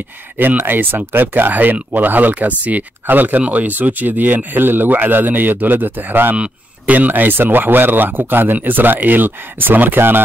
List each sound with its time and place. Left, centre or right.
0.4 s speech: right
6.3 s a man's voice: right
7.0 s speech: right